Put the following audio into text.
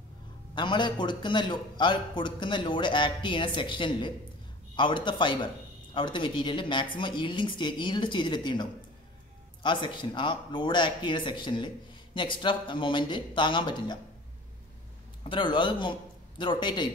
നമ്മൾ കൊടുക്കുന്ന load act ചെയ്യുന്ന സെക്ഷനിൽ അവിടുത്തെ ഫൈബർ, അവിടുത്തെ material maximum yield സ്റ്റേജിൽ എത്തിയിട്ടുണ്ടാവും. ആ സെക്ഷൻ, ആ ലോഡ് ആക്ട് ചെയ്യുന്ന സെക്ഷനിൽ ഇനി എക്സ്ട്രാ മൊമെൻറ്റ് താങ്ങാൻ പറ്റില്ല, അത്രേ ഉള്ളൂ. ഇത് റൊട്ടേറ്റ് ആയി.